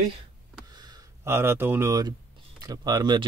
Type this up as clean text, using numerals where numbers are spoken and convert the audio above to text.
Arată uneori că ar merge.